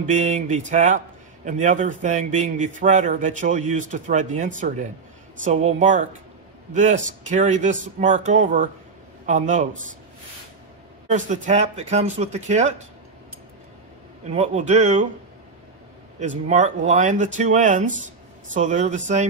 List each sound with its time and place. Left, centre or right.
0.0 s a man's voice: centre
11.1 s a man's voice: centre
14.3 s speech: centre
16.4 s a man's voice: centre